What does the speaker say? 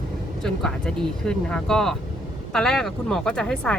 จนกว่าจะดีขึ้นนะคะ ก็ ตอนแรกอะคุณหมอก็จะให้ใส่